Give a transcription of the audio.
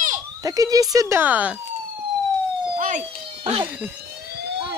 Так иди сюда. Ай! Ай!